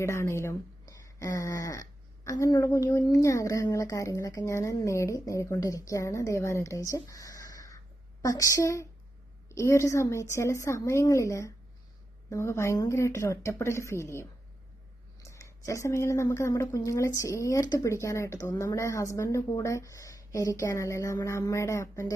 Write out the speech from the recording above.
വീടാണേലും അങ്ങനെയുള്ള കുഞ്ഞു കുഞ്ഞു ആഗ്രഹങ്ങൾ കാര്യങ്ങളൊക്കെ ഞാൻ നേടിക്കൊണ്ടിരിക്കുകയാണ് ദൈവം അനുഗ്രഹിച്ച്. പക്ഷേ ഈ ഒരു സമയം ചില സമയങ്ങളിൽ നമുക്ക് ഭയങ്കരമായിട്ടൊരു ഒറ്റപ്പെടൽ ഫീൽ ചെയ്യും. ചില സമയങ്ങളിൽ നമുക്ക് നമ്മുടെ കുഞ്ഞുങ്ങളെ ചേർത്ത് പിടിക്കാനായിട്ട് തോന്നും. നമ്മുടെ ഹസ്ബൻഡിന്റെ കൂടെ ഇരിക്കാൻ, അല്ലെങ്കിൽ നമ്മുടെ അമ്മയുടെ അപ്പന്റെ.